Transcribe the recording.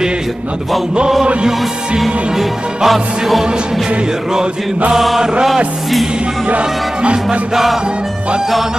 Над волною синей, а всего нужнее Родина Россия. И тогда вода.